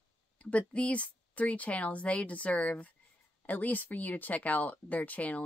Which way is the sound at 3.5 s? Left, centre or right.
Left.